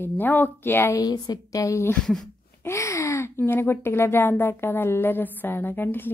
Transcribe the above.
പിന്നെ ഓക്കെ ആയി, സെറ്റായി. ഇങ്ങനെ കുട്ടികളെ ഭ്രാന്താക്കാൻ നല്ല രസമാണ്, കണ്ടില്ലേ?